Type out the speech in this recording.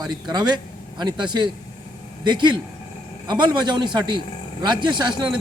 पारित करावे आणि तसे देखील अंमलबजावणीसाठी राज्य शासनाने.